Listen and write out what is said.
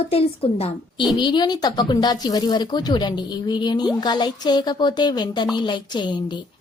తెలుసుకుందాం. ఈ వీడియోని తప్పకుండా చివరి వరకు చూడండి. ఈ వీడియోని ఇంకా లైక్ చేయకపోతే వెంటనే లైక్ చేయండి.